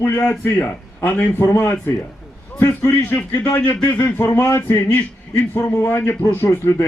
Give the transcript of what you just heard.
Маніпуляція, а не інформація. Це скоріше вкидання дезінформації, ніж інформування про щось людей.